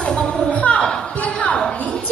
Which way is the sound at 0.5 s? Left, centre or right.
Left.